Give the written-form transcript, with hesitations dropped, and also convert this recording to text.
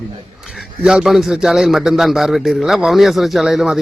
யாழ்ப்பாணம் சிறைச்சாலையில் மட்டும்தான் பார்வையிட்டீர்களா? வவுனியா சிறைச்சாலையிலும்?